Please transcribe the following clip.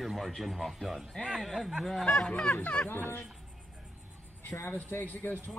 Margin Hoff done. And everybody is done. Travis takes it, goes 20.